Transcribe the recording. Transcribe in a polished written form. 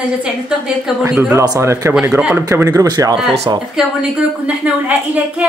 جات يعني الطرق ديال كابو نيغرو. واحد البلاصة هنا في كابو نيغرو، قول لهم كابو نيغرو باش يعرفوا صافي. في كابو نيغرو كنا حنا والعائلة.